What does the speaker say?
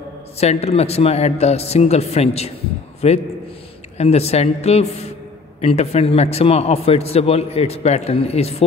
Central maxima at the single fringe width and the central interference maxima of its double its pattern is 4.